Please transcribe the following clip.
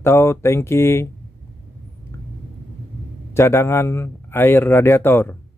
Atau tangki cadangan air radiator.